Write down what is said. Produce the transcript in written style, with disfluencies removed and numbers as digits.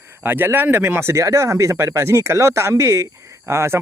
Jalan dah memang sedia ada, ambil sampai depan sini. Kalau tak ambil sampai